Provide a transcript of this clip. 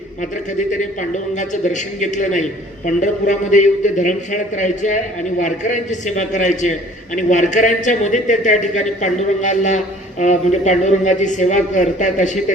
मात्र कधी त्यांनी पांडुरंगाचं दर्शन घेतलं नाही. पंढरपुरामध्ये येऊन ते धर्मशाळेत राहायचे आहे आणि वारकऱ्यांची सेवा करायची आहे आणि वारकऱ्यांच्या मध्ये ते त्या ठिकाणी पांडुरंगाला म्हणजे पांडुरंगाची सेवा करतात अशी.